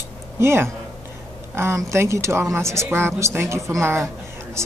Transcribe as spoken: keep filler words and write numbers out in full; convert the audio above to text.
Yeah. Um, thank you to all of my subscribers. Thank you for my